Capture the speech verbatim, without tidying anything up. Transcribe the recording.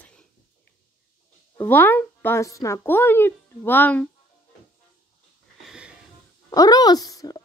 Вам познакомит вам Рос.